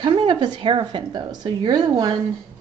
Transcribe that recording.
Coming up as Hierophant, though, so you're the one.